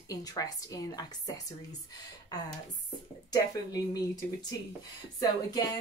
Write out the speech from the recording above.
Interest in accessories. Definitely me to a T. So again,